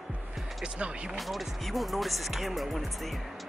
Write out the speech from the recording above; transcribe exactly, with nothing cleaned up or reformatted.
It's no, he won't notice. He won't notice his camera when it's there.